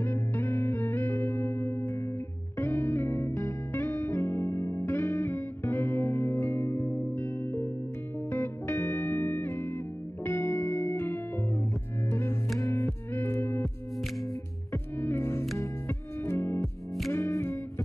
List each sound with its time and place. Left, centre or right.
0.0 s music: left
15.0 s music: left